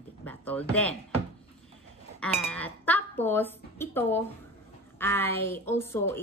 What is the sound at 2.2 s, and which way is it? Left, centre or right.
A woman's voice, centre.